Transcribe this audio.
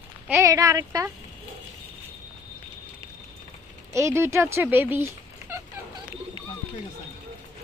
এই এটা আরেকটা, এই দুইটা হচ্ছে বেবি।